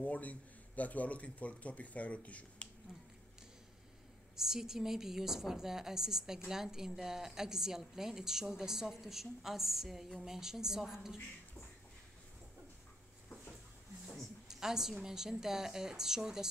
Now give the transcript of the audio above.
Warning that we are looking for ectopic thyroid tissue. CT may be used for the assess the gland in the axial plane. It shows the soft tissue, as you mentioned, soft tissue. As you mentioned, it shows the